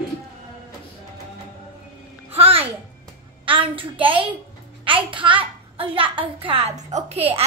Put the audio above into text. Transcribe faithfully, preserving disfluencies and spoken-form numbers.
Hi, and today I caught a lot of crabs. Okay, I